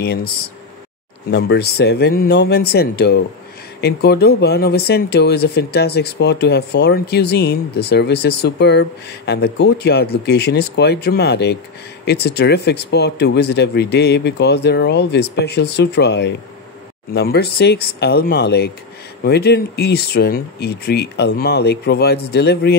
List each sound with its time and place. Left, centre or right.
0.0 s speech: left
1.3 s speech: left